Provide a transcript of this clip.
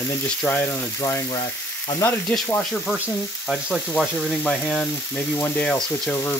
And then just dry it on a drying rack. I'm not a dishwasher person. I just like to wash everything by hand. Maybe one day I'll switch over.